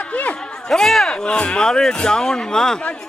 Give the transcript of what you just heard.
મારી ચાઉંડમાં.